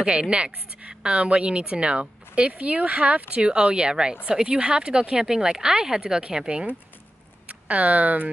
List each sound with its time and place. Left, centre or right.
0.0 s a woman's voice: centre
7.4 s speech: right